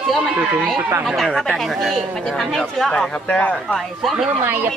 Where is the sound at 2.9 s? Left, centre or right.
Left.